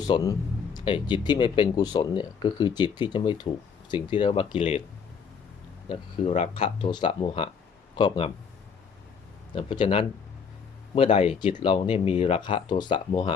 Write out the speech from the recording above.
ศล จิตที่ไม่เป็นกุศลเนี่ยก็คือจิตที่จะไม่ถูกสิ่งที่เรียกว่ากิเลส นั่นคือราคะโทสะโมหะครอบงำ เพราะฉะนั้น เมื่อใดจิตเราเนี่ยมีราคะโทสะโมหะ